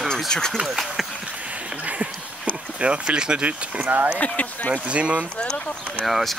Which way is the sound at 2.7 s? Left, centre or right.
Right.